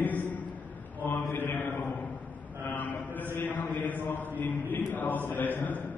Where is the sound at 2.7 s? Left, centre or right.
Left.